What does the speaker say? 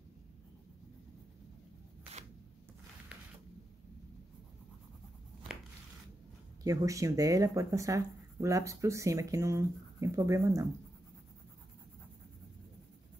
Aqui é o rostinho dela, pode passar o lápis por cima, que não tem problema não.